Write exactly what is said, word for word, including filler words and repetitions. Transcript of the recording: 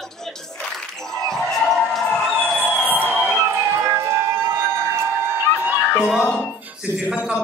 Thomas s'est fait rattraper.